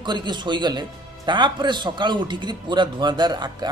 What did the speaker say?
କରିକି ଶୋଇଗଲେ, ତାପରେ ସକାଳୁ ଉଠିକିରି ପୁରା ଧୂଆଁଧାର।